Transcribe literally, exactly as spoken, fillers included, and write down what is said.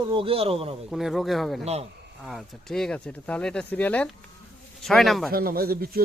রোগে আর হবে না ভাই। কোনো রোগে হবে না। না। আচ্ছা, ঠিক আছে। এটা তাহলে এটা সিরিয়ালের ছয় নাম্বার। ছয় নম্বর, এই যে বিচিও।